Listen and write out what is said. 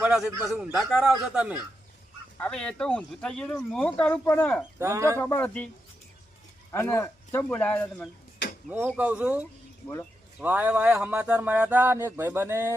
પડ્યા છે તો પછી ઊંધા કરાવશો તમે. હવે એ તો ઊંધું થઈ ગયું તો હું કરું, પણ મને તો ખબર હતી. અને ચમ બોલાયા હતા તમને? હું શું કહું છું? બોલો. વાય વાય સમાચાર મળ્યા હતા અને એક ભાઈ બને.